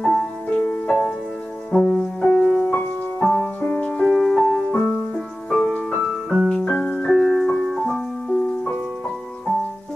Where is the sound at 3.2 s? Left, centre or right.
Centre.